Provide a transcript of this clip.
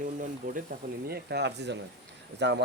উন্নয়ন বোর্ডে তখন ইনি একটা আর্জি জানান যে আমার।